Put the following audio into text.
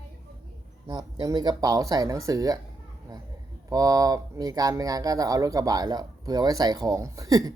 นะครับยังมีกระเป๋าใส่หนังสือนะพอมีการมีงานก็ต้องเอารถกระบะแล้วเผื่อไว้ใส่ของ